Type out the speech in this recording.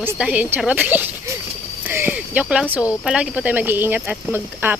Mustahin, charot. Joke lang. So, palagi po tayo mag-iingat at mag